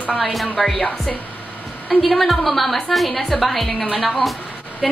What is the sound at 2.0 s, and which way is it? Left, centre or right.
A woman's voice, centre.